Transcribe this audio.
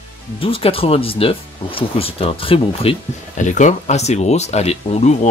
12,99 €, donc je trouve que c'était un très bon prix. Elle est quand même assez grosse. Allez, on l'ouvre.